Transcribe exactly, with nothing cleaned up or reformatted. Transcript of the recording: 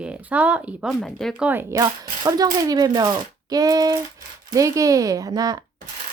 위해서 이 번 만들 거예요. 검정색 리본 몇 개? 네 개. 하나,